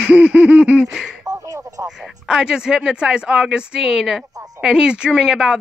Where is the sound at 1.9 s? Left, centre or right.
Centre.